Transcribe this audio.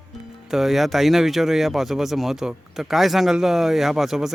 तर या ताईंना विचारू या पाचोबाचं महत्त्व. तर काय सांगाल ह्या पाचोबाचं?